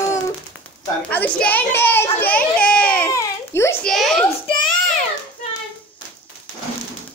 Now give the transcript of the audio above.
Abu stand, stand. You stand. Stand.